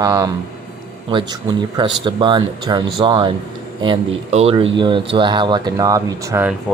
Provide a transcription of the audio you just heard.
Which when you press the button, it turns on, and the older units will have like a knob you turn for